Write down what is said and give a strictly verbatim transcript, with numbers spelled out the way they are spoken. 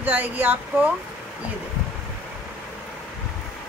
जाएगी आपको। ये देखो।